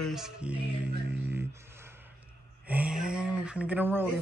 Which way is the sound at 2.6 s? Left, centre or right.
Centre.